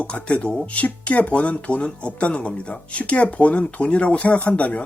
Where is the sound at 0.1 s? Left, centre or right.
Left.